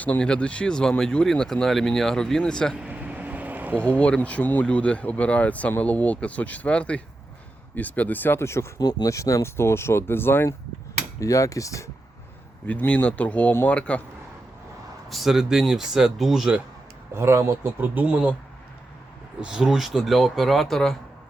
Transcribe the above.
Шановні глядачі, з вами Юрій на каналі Мініагро Вінниця. Поговоримо, чому люди обирають саме Ловол 504 із 50-очок. Ну, почнемо з того, що дизайн, якість, відмінна торгова марка. Всередині все дуже грамотно продумано, зручно для оператора.